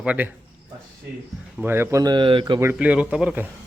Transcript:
पाट्या. 500. भाया पण कबड्डी प्लेअर होता बरं का.